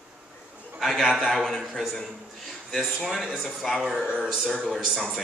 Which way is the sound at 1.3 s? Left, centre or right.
Centre.